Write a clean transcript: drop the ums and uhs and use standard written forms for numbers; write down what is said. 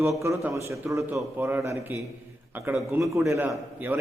ఒక్కరూ తమ శత్రువులతో పోరాడడానికి అక్కడ గుమికూడేలా.